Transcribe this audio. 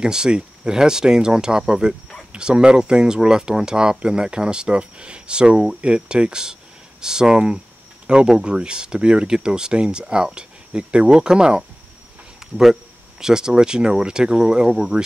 You can see it has stains on top of it. Some metal things were left on top and that kind of stuff. So it takes some elbow grease to be able to get those stains out. They will come out, but just to let you know, it'll take a little elbow grease.